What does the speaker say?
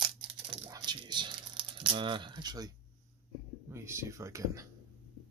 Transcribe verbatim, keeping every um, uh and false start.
Oh, jeez. Uh, actually, let me see if I can.